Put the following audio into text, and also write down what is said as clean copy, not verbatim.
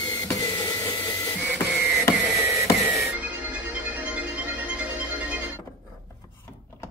(no speech)